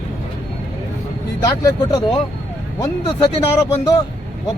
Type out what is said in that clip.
ಈ ದಾಖಲೆ ಕೊಟ್ಟದು ಒಂದು ಸತಿನಾರ ಬಂದು.